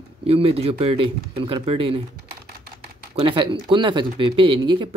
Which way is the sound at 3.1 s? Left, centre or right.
Centre.